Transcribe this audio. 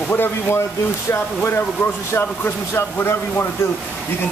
Whatever you want to do, shopping, whatever, grocery shopping, Christmas shopping, whatever you want to do, you can.